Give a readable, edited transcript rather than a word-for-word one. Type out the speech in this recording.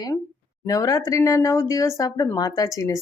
નવરાત્રિના 9 દિવસ આપણે માતાજીને.